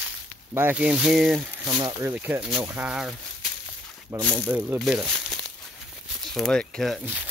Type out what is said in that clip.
Back in here, I'm not really cutting no higher, but I'm gonna do a little bit of select cutting.